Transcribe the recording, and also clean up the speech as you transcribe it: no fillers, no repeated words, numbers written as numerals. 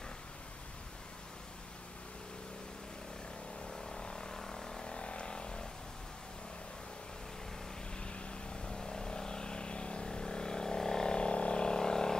(no speech)